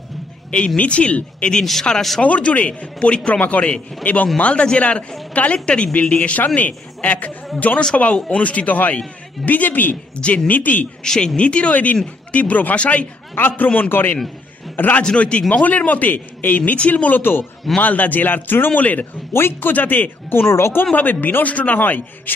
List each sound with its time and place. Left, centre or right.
0.7 s a man's voice: left
1.6 s speech: centre
2.2 s a man's voice: left
7.9 s a man's voice: left
10.1 s speech: left
11.1 s a man's voice: centre
13.3 s speech: left
15.0 s a man's voice: left
19.3 s speech: left
19.7 s speech: left
20.9 s speech: left